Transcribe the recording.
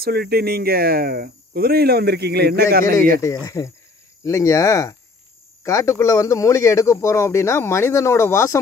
சொல்லிட்டு நீங்க குதிரையில வந்திருக்கீங்களே, என்ன காரணம்? கேட்டீங்க? இல்லைங்க, காட்டுக்குள்ளே வந்து மூலிகை எடுக்க போகிறோம் அப்படின்னா மனிதனோட வாசம்.